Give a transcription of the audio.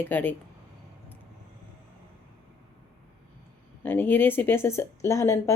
एकाड एक. आणि ही रेसिपी असं लहानांपासून.